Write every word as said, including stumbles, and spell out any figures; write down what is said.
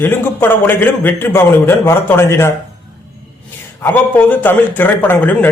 தெலுங்கு பட உலகிலும் வெற்றி பவனியுடன் வரத் தொடங்கினார். அவ்வப்போது தமிழ் திரைப்படங்களிலும்.